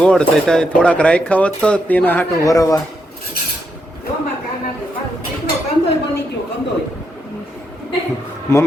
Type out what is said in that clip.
ગોળ તો થોડાક રાખ્યા હોત તો તેના હાટું વરવા. જો મારા કાના, મારો દીકરો કંદોય બની ગયો, કંદોય. મમ્મી.